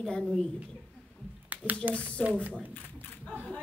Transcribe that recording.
And read. It's just so fun.